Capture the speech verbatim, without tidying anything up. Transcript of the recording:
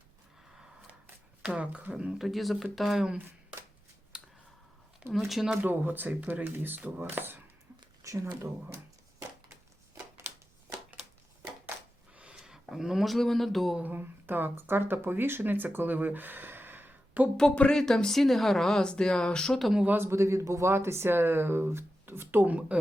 Так, ну тоді запитаю, ну чи надовго цей переїзд у вас? Чи надовго? Ну, можливо, надовго. Так, карта повішений — це коли ви попри там всі негаразди, а що там у вас буде відбуватися в, в тому.